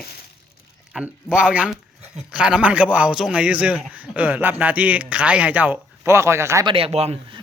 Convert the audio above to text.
อันบ่เอาหยัง ค่าน้ำมันก็บ่เอา ส่งให้ซื่อๆ เออ รับหน้าที่ขายให้เจ้า เพราะว่าข่อยก็ขายปลาแดกบอง